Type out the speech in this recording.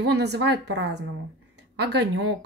Его называют по-разному. Огонек.